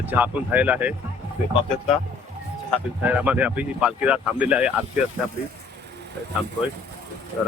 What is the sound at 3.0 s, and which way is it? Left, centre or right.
Speech, centre.